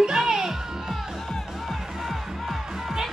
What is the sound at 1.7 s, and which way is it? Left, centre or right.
Music, centre.